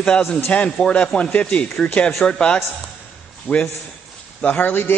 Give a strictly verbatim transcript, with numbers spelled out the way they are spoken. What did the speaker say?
two thousand ten Ford F one fifty Crew Cab Short Box with the Harley Davidson.